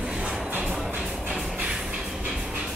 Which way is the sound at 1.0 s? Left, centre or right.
Centre.